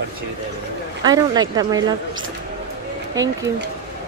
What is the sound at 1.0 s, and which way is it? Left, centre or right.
Speech, centre.